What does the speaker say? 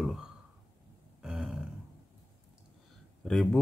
Ribu.